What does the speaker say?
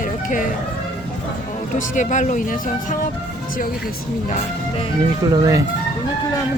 이렇게 도시개발로 인해서 상업 지역이 됐습니다. 네. 유니클로네. 유니클로 한번.